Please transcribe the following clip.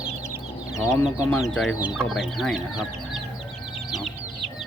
พร้อมแล้วก็มั่นใจผมก็แบ่งให้นะครับ เนาะ